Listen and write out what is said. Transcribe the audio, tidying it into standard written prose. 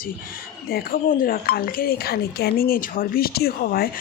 দেখো বন্ধুরা, কালকের এখানে ক্যানিংয়ে ঝড় বৃষ্টি হওয়ায়।